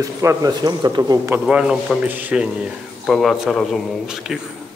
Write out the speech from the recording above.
Бесплатная съемка только в подвальном помещении Палаца Разумовских.